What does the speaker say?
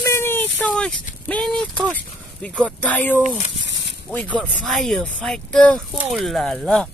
Many toys, many toys. We got Tayo, we got firefighter. Oh la la.